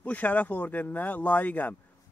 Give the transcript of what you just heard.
Bu şərəf ordeninə layiqəm.